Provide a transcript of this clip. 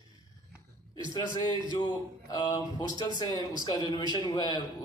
इस तरह से जो हॉस्टल्स हैं उसका रेनोवेशन हुआ है।